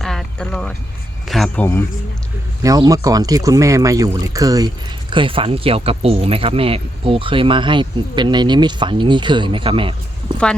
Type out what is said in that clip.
อาดตลอด ครับผม แล้วเมื่อก่อนที่คุณแม่มาอยู่เนี่ยเคยฝันเกี่ยวกับปู่ไหมครับแม่ปู่เคยมาให้เป็นในนิมิตฝันอย่างนี้เคยไหมครับแม่ ฝัน